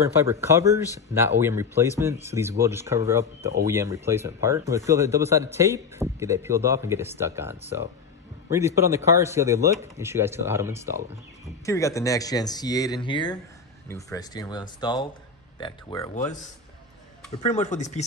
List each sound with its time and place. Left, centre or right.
0.2 s speech: centre
11.4 s speech: centre
17.4 s speech: left